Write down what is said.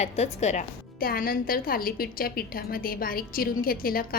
त्यातच करा. त्यानंतर थालीपीठच्या पिठामध्ये बारीक चिरून घेतलेला.